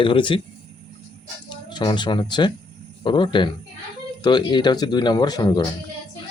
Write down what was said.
ধরেছি, সমান সমান হচ্ছে কত? 10। তো এইটা হচ্ছে 2 নম্বর সমীকরণ।